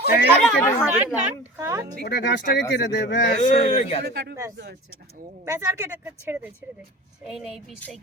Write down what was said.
হ্যাঁ, এরকম কেটে দে। ওটা গাছটাকে কেটে দে, ব্যাস হয়ে গেল। ব্যাস, আর কেটে ছেড়ে দে, ছেড়ে দে। এই নে, এই পিসটাই।